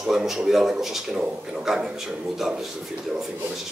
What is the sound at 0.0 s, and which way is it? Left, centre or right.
Speech, centre.